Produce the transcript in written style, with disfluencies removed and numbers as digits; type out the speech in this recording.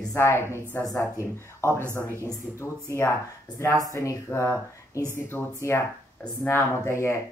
Zajednica, zatim obrazovnih institucija, zdravstvenih institucija. Znamo da je